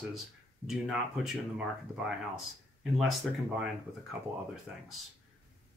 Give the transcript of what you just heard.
Do not put you in the market to buy a house unless they're combined with a couple other things.